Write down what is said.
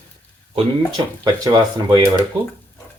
కొంచెం పచ్చివాసన పోయే వరకు.